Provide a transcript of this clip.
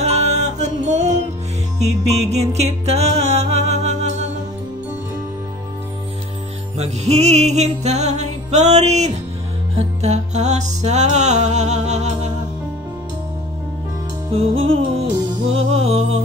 Mong ibigin kita. Maghihintay pa rin at aasa. Ooh.